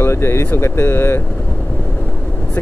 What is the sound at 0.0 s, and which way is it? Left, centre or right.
Speech, left.